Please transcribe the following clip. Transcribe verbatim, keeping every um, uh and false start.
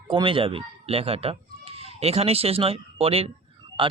কমে যাবে লেখাটা। এখানেই শেষ নয়, পরের। আর।